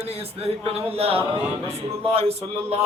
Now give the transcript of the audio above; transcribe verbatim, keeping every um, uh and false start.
നീ സ്നേഹിക്കണമല്ല. റസൂലുള്ളാഹി സ്വല്ലല്ലാഹു.